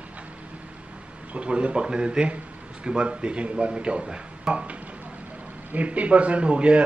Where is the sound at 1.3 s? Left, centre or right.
Right.